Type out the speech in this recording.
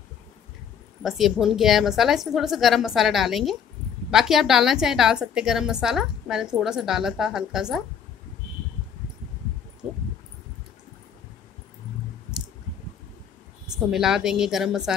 बस ये भुन गया है मसाला। इसमें थोड़ा सा गरम मसाला डालेंगे, बाकी आप डालना चाहें डाल सकते हैं गरम मसाला। मैंने थोड़ा सा डाला था, हल्का सा। इसको मिला देंगे गरम मसाला।